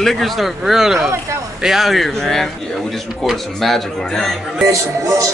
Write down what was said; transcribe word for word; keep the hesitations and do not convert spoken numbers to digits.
Liquor store for real though. They out here, man. Yeah, we just recorded some magic right now.